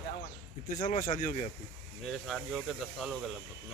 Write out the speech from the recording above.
कितने साल बाद शादी हो गई आपकी? मेरे शादी हो के 10 साल हो गए लगभग।